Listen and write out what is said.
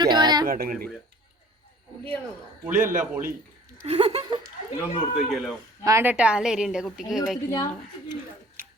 പുളിയല്ല, പൊളി. ഇതൊന്നും കൊടുത്തേക്കല്ലോ. വേണ്ടട്ടാ, നല്ല എരിയുണ്ട് കുട്ടിക്ക്.